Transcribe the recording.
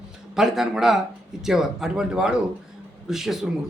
ఫలితాన్ని కూడా ఇచ్చేవారు. అటువంటి వాడు ఋష్యశృంగుడు.